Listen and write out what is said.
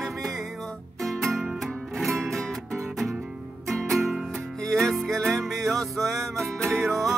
Enemigo. Y es que el envidioso es más peligroso.